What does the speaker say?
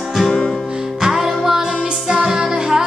I don't wanna miss out on the